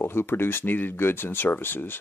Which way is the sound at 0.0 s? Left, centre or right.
Left.